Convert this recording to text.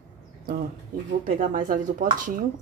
Ó, e vou pegar mais ali do potinho.